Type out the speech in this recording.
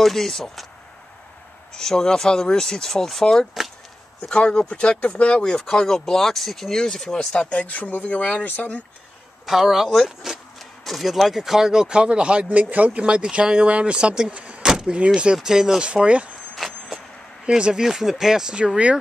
Diesel. Showing off how the rear seats fold forward. The cargo protective mat, we have cargo blocks you can use if you want to stop eggs from moving around or something. Power outlet. If you'd like a cargo cover to hide mink coat you might be carrying around or something, we can usually obtain those for you. Here's a view from the passenger rear.